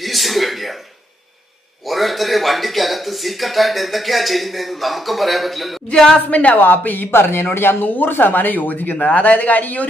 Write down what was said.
പീസിന് വേണ്ടിയാണ്. ഓരോരുത്തര് വണ്ടിക്കകത്ത് സീക്രട്ടായിട്ട് എന്തൊക്കെയാ ചെയ്യുന്നതെന്ന് നമുക്കും പറയാൻ പറ്റില്ലല്ലോ. ജാസ്മിന്റെ വാപ്പ ഈ പറഞ്ഞതിനോട് ഞാൻ 100% യോജിക്കുന്നത്. അതായത് കാര്യം ഈ ഒരു